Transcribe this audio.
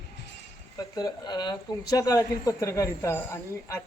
तुमच्या काळातील पत्रकारिता आणि.